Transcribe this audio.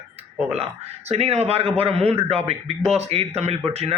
போகலாம். ஸோ இன்றைக்கி நம்ம பார்க்க போகிற மூன்று டாபிக், பிக் பாஸ் 8 தமிழ் பற்றின.